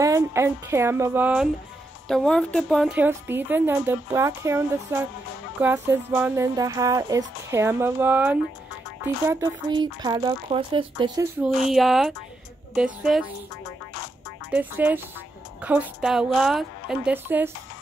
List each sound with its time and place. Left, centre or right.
0.0 s a woman's voice: centre
2.9 s speech: centre
11.4 s a woman's voice: centre
14.5 s a woman's voice: centre